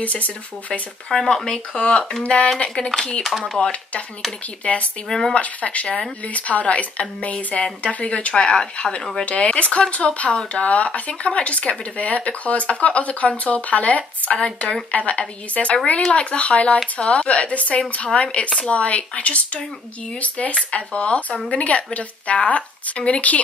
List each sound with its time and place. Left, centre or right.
0.0 s speech: left
1.1 s speech: left
1.7 s speech: left
2.2 s speech: left
2.6 s speech: left
4.6 s speech: left
9.2 s speech: left
9.5 s speech: left
12.0 s speech: left
14.3 s speech: left
14.9 s speech: left